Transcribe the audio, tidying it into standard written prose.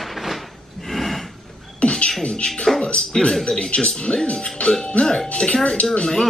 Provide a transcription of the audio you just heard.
Change colours. You think that he just moved, but no. The character remained.